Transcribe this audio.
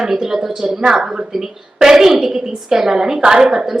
నిధులతో జరిగిన అభివృద్ధిని ప్రతి ఇంటికి తీసుకెళ్లాలని కార్యకర్తలు.